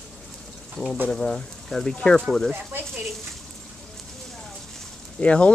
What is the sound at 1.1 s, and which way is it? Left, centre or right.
Speech, left.